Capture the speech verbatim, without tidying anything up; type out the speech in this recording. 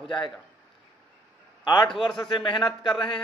हो जाएगा। आठ वर्ष से मेहनत कर रहे हैं।